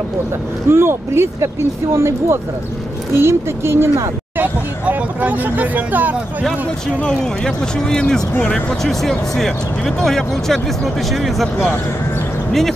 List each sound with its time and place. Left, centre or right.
0.7 s speech: right
4.4 s speech: right
7.0 s speech: centre